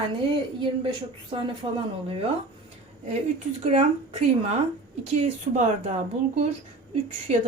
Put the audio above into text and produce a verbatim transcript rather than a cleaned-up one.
Yani yirmi beş otuz tane falan oluyor. üç yüz gram kıyma, iki su bardağı bulgur, üç ya da